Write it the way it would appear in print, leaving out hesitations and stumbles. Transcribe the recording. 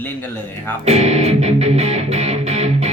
เล่นกันเลยนะครับ